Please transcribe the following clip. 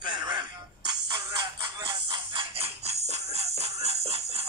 Panoramic.